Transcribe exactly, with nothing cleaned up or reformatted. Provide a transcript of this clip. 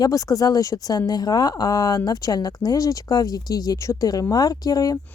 Я би сказала, що це не гра, а навчальна книжечка, в якій є чотири маркери.